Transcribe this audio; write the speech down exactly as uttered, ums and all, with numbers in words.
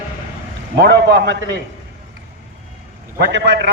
మూడో బహుమతిని గొట్టిపాటి.